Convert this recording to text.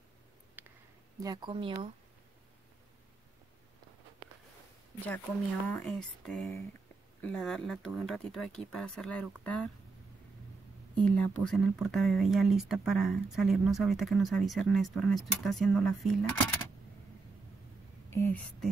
Ya comió. Ya comió, la tuve un ratito aquí para hacerla eructar. Y la puse en el portabebé ya lista para salirnos ahorita que nos avise Ernesto. Ernesto está haciendo la fila.